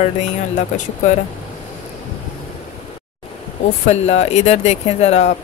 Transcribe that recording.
रही हूँ, अल्लाह का शुक्र है। उफ अल्लाह, इधर देखें ज़रा आप।